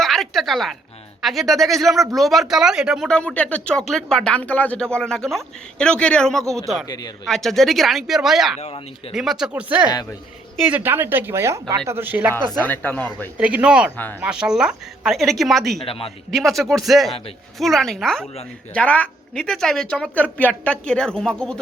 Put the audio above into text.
আরেকটা কালার। হ্যাঁ। আগেরটা দেখেছিলাম আমরা ব্লোবার কালার, এটা মোটামুটি একটা চকলেট বা ডান কালার যেটা বলে না কেন, এটাও কেরিয়ার হোমা কবুতর। এটাও career ভাই। আচ্ছা, যেটা কি রানিং পেয়ার ভাইয়া? এটাও রানিং পেয়ার। ডিম বাচ্চা করছে? হ্যাঁ ভাই। এই যে ডানেরটা কি ভাইয়া? বাটটা তো সেই লাগতেছে। ডানেরটা নর ভাই। এটা কি নর? হ্যাঁ। মাশাআল্লাহ। আর এটা কি মাদি? এটা মাদি। ডিম বাচ্চা করছে? হ্যাঁ ভাই। ফুল রানিং না? Full running pair. যারা নিতে চাইবে চমৎকার পেয়ারটা কেরিয়ার হোমা কবুতর।